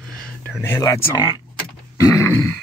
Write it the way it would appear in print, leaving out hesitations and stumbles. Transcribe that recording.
Turn the headlights on.